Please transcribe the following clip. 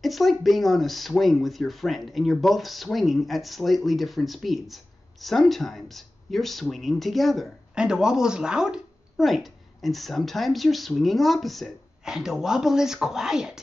It's like being on a swing with your friend and you're both swinging at slightly different speeds. Sometimes you're swinging together. And the wobble is loud? Right. And sometimes you're swinging opposite. And the wobble is quiet.